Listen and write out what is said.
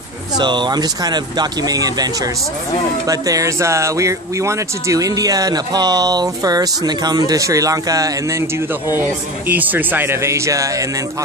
So I'm just kind of documenting adventures. But there's, we wanted to do India, Nepal first, and then come to Sri Lanka, and then do the whole eastern side of Asia, and then